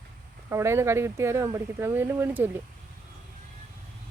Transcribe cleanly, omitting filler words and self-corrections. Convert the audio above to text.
അവിടെ നിന്ന് കടി കിട്ടിയാലും അവൻ പഠിക്കത്തില്ല, വീണ്ടും വീണ്ടും ചെല്ലും.